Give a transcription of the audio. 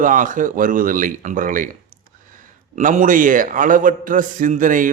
வருவதில்லை அன்பர்களே. நம்முடைய அளவற்ற சிந்தனை.